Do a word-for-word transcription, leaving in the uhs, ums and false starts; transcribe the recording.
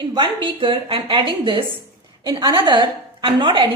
In one beaker I am adding this. In another I am not adding.